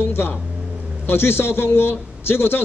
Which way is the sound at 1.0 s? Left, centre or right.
Left.